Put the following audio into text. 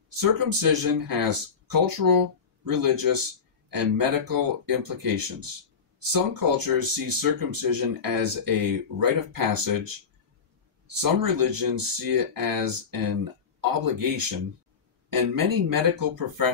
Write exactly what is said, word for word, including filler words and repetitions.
Circumcision has cultural, religious, and medical implications. Some cultures see circumcision as a rite of passage. Some religions see it as an obligation, and many medical professionals